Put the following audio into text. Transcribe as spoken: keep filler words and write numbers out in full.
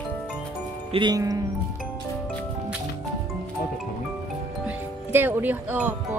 삐링. 이제 우리 어.